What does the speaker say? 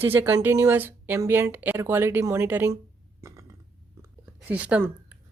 પછી છે Continuous Ambient Air Quality Monitoring System.